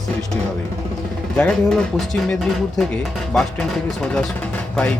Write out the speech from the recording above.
সৃষ্টি হবে। জায়গাটি হলো পশ্চিম মেদিনীপুর থেকে বাস স্ট্যান্ড থেকে সোজা প্রায়